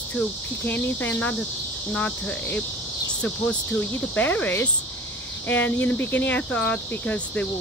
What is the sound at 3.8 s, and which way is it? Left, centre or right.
Cricket, left.